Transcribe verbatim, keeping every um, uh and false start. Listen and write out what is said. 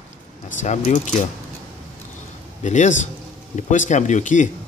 Você abriu aqui, ó. Beleza? Depois que abriu aqui,